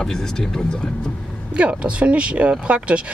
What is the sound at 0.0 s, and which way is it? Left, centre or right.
Speech, centre.